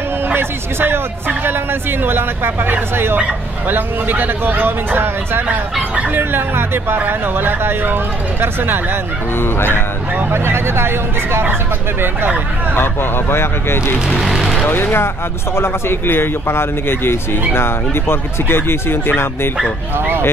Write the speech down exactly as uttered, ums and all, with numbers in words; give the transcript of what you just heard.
Message ko sa'yo, seen ka lang ng seen, walang nagpapakita sa'yo, walang hindi ka nagko-comment sa akin. Sana clear lang natin para ano, wala tayong personalan. Mm, ayan. O, kanya-kanya tayong diskarte sa pagbebenta eh. Opo, opo, yan kay K J C. So yun nga, ah, gusto ko lang kasi i-clear yung pangalan ni K J C na hindi porket si K J C yung tinumnail ko. Oo. Eh,